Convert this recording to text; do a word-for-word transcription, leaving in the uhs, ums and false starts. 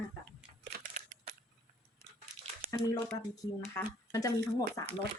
ากอะ อันนี้รสบาร์บีคิวนะคะ มันจะมีทั้งหมดสามรส